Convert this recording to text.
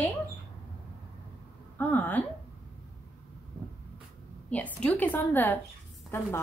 On. Yes, Duke is on the